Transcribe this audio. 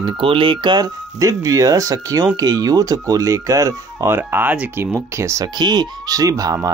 इनको लेकर, दिव्य सखियों के यूथ को लेकर और आज की मुख्य सखी श्री भामा।